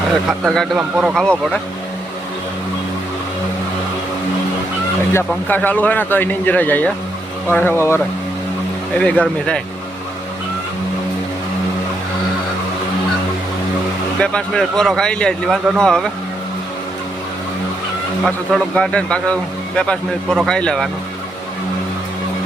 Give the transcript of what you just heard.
હવે ખાતર કાઢવામાં પોરો ખાવો પડે. એટલા પંખા ચાલુ હોય ને તો એ નીંજરે જાય વરે વરે એવી ગરમી થાય. 2-5 મિનિટ પોરો ખાઈ લે એટલે વાંધો ન આવે. પાછું થોડુંક કાઢે ને પાછું 2-5 મિનિટ પોરો ખાઈ લેવાનો.